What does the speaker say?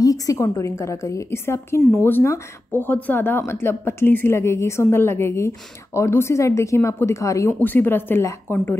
सी contouring करा करिए, इससे आपकी नोज़ ना बहुत ज़्यादा मतलब पतली सी लगेगी, सुंदर लगेगी। और दूसरी साइड देखिए मैं आपको दिखा रही हूँ उसी ब्रश से कॉन्टूरिंग।